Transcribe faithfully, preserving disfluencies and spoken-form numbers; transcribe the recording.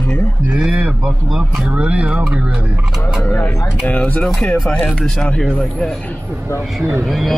Here? Yeah, buckle up. When you're ready, I'll be ready. All right. Now, is it okay if I have this out here like that? Sure, hang on.